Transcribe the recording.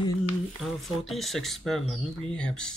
For this experiment, we have